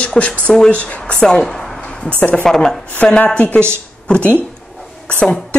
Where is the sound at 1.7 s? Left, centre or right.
Left.